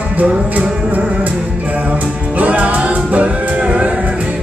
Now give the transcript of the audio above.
Burning down. Lord, I'm burning.